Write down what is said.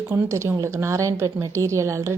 இருக்கும்னு தெரியும் உங்களுக்கு. Narayanpet material already.